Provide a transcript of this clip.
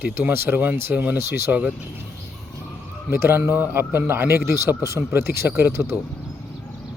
तुम्हा सर्वांचं मनस्वी स्वागत. मित्रांनो, आपण अनेक दिवसापासून प्रतीक्षा करत होतो.